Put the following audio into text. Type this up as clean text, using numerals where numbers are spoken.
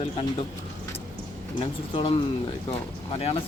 കണ്ടും എന്നെ സംബന്ധിച്ചിടത്തോളം ഇപ്പോൾ മലയാള.